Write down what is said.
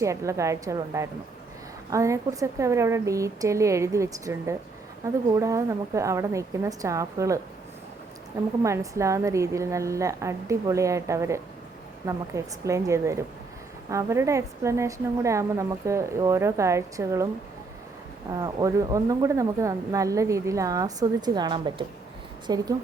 ആയിട്ടുള്ള കാഴ്ചകളുണ്ടായിരുന്നു. അതിനെക്കുറിച്ചൊക്കെ അവരവിടെ ഡീറ്റെയിൽ എഴുതി വെച്ചിട്ടുണ്ട്. അതുകൂടാതെ നമുക്ക് അവിടെ നിൽക്കുന്ന സ്റ്റാഫുകൾ നമുക്ക് മനസ്സിലാവുന്ന രീതിയിൽ നല്ല അടിപൊളിയായിട്ടവർ നമുക്ക് എക്സ്പ്ലെയിൻ ചെയ്ത് തരും. അവരുടെ എക്സ്പ്ലനേഷനും കൂടെ ആകുമ്പോൾ നമുക്ക് ഓരോ കാഴ്ചകളും ഒന്നും കൂടി നമുക്ക് നല്ല രീതിയിൽ ആസ്വദിച്ച് കാണാൻ പറ്റും ശരിക്കും.